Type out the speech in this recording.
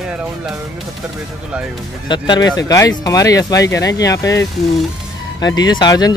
Around लाए होंगे 70 बेसे तो लाए होंगे। 70 बेसे। गाइस हमारे यश भाई कह रहे हैं कि यहाँ पे डीजे सार्जन।